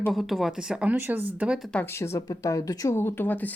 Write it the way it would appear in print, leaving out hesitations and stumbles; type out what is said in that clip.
Готуватися. А ну, зараз давайте так ще запитаю, до чого готуватися?